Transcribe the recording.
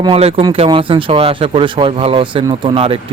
আসসালামু আলাইকুম, কেমন আছেন সবাই? আশা করি সবাই ভালো আছেন। নতুন আরেকটি